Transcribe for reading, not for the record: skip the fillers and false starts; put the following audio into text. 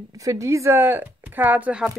Für diese Karte habe